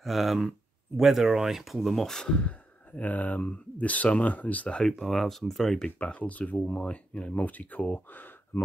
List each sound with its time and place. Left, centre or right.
0.0 s speech: centre
2.9 s speech: left
5.0 s speech: centre
5.9 s speech: left